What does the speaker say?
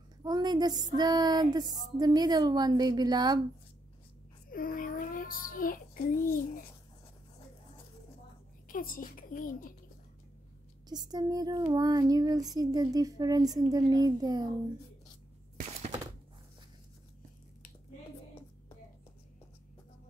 Only the middle one, baby love. I want to see it green. I can't see green anymore. Just the middle one. You will see the difference in the middle.